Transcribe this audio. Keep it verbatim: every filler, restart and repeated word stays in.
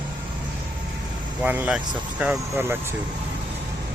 One lakh సబ్స్క్రైబర్లు వచ్చారు.